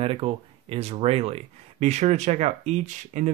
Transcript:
Medical Israeli. Be sure to check out each individual.